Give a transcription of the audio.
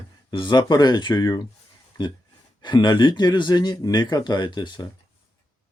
Заперечую. На літній резині не катайтеся.